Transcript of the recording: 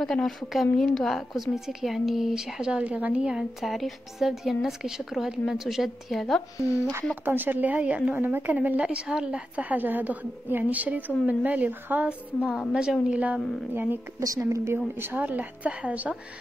كنعرفوا كاملين دعاء كوزميتيك يعني شي حاجة اللي غنية عن التعريف، بزاف ديال الناس كيشكروا هاد المنتوجات ديالها. واحد النقطة نشير ليها هي انه أنا ما كنعمل لا اشهار لا حتى حاجة، هادو يعني شريتهم من مالي الخاص، ما جاوني لا يعني باش نعمل بهم اشهار لا حتى حاجة.